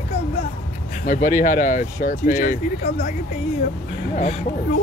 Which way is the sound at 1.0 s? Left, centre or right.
Left.